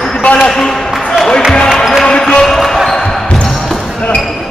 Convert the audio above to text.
Την μπάλα σου. Βοήθεια, ανέβα Μίτσο.